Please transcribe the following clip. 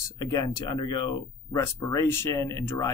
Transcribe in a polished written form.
Again, to undergo respiration and derive